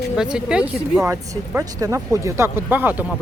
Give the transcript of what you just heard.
25 і 20. Бачите, на вході. Так от багато, мабуть.